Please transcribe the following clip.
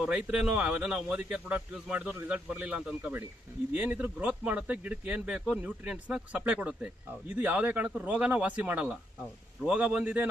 ರೈತರೇನೋ ಅವನ್ನ ನಾವು Modi care product use ಮಾಡಿದ್ರು ರಿಸಲ್ಟ್ ಬರಲಿಲ್ಲ ಅಂತ ಅನ್ಕೋಬೇಡಿ. ಇದೇನಿದ್ರು ಗ್ರೋತ್ ಮಾಡುತ್ತೆ, ಗಿಡಕ್ಕೆ ಏನ್ ಬೇಕೋ ನ್ಯೂಟ್ರಿಯೆಂಟ್ಸ್ ನ ಸಪ್ಲೈ ಕೊಡುತ್ತೆ. ಇದು ಯಾವುದೇ ಕಾರಣಕ್ಕೂ ರೋಗನ ವಾಸಿ ಮಾಡಲ್ಲ. ರೋಗ ಬಂದಿದೆ.